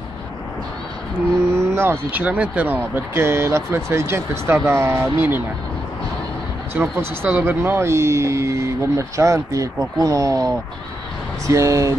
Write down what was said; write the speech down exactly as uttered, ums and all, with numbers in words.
No, sinceramente no, perché l'affluenza di gente è stata minima. Se non fosse stato per noi commercianti, qualcuno si è